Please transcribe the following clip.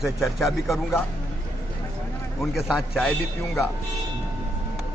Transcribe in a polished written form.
से चर्चा भी करूंगा, उनके साथ चाय भी पीऊंगा।